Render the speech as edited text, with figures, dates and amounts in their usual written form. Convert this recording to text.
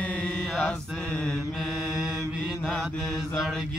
اسې مې وینه د زړګي.